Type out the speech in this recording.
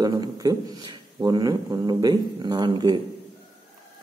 நமக்கு 1 1/4.